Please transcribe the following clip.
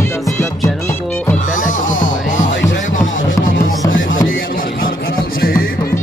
Dance club channel को और bell icon को दबाएं लेटेस्ट वीडियो सबसे पहले देखने के लिए।